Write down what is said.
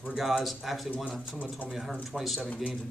Where guys actually won, someone told me 127 games in